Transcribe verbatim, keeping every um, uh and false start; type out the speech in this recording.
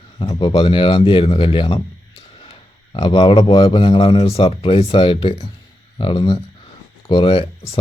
അപ്പോൾ പതിനേഴാം തീയതി ആയിരുന്നു കല്യാണം. അപ്പോൾ അവിടെ പോയപ്പോൾ ഞങ്ങൾ അവനൊരു സർപ്രൈസായിട്ട് അവിടുന്ന് കുറേ.